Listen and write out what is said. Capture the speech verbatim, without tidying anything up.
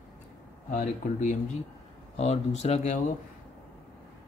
R equal to m g. और दूसरा क्या होगा?